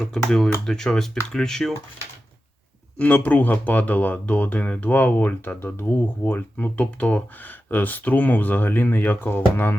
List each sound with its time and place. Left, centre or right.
0.0 s speech: centre
3.0 s speech: left